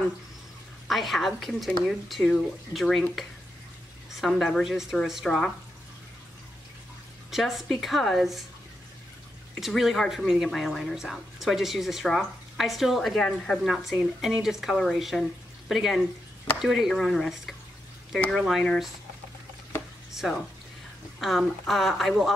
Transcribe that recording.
I have continued to drink some beverages through a straw just because it's really hard for me to get my aligners out. So I just use a straw. I still, again, have not seen any discoloration, but again, do it at your own risk. They're your aligners. So I will.